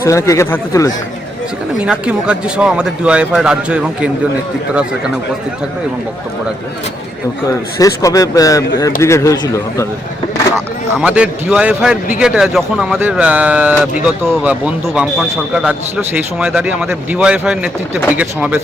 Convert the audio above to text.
সেখানে কে কে থাকতে চলেছে? সেখানে মীনাক্ষী মুখার্জি সহ আমাদের ডিওয়াইএফআই রাজ্য এবং কেন্দ্রীয় নেতৃত্বরা সেখানে উপস্থিত থাকবে এবং বক্তব্য রাখবে। শেষ কবে ব্রিগেড হয়েছিল আপনাদের? আমাদের ডিওয়াইএফআই ব্রিগেড যখন আমাদের বিগত বন্ধু বামফ্রন্ট সরকার রাজ্য ছিল, সেই সময় দাঁড়িয়ে আমাদের ডিওয়াইএফআই নেতৃত্বে ব্রিগেড সমাবেশ।